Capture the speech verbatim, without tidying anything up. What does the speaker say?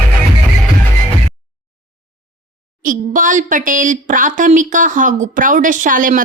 ಇಕ್ಬಾಲ್ ಪಟೇಲ್ ಪ್ರಾಥಮಿಕ ಹಾಗೂ ಪ್ರೌಢಶಾಲೆ.